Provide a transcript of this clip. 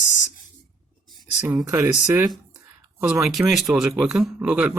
S'in karesi o zaman kime eşit olacak bakın. Logaritma.